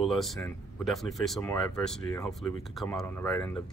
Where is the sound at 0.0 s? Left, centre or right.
Centre.